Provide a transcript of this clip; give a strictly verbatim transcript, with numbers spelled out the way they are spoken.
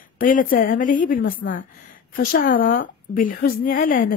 طيلة عمله بالمصنع، فشعر بالحزن على.